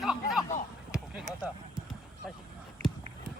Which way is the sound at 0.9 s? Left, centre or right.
Centre.